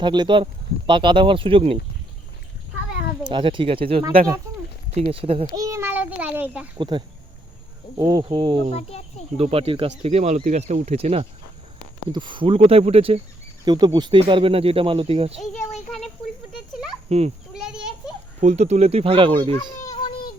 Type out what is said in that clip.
থাকলে তো আর পা কাদা হওয়ার সুযোগ নেই। হবে হবে। আচ্ছা ঠিক আছে, দেখা। মাটি আছে না? ঠিক আছে, দেখা। এই যে মালতী গাছ ওইটা। কোথায়? ওহো, দোপাটি আছে। দোপাটির কাছ থেকে মালতী গাছটা উঠেছে না, কিন্তু ফুল কোথায় ফুটেছে কেউ তো বুঝতেই পারবে না যে এটা মালতী গাছ। এই যে ওইখানে ফুল ফুটেছিল, তুলে দিয়েছি। ফুল তো তুলে তুই ফাঁকা করে দিয়েছিস। অনেক।